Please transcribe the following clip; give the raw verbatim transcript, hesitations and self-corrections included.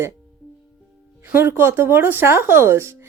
ওর কত বড় সাহস!